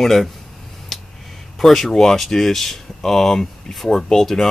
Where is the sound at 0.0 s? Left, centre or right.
Centre.